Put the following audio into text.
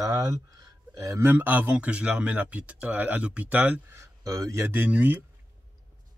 Même avant que je la ramène à l'hôpital, il y a des nuits.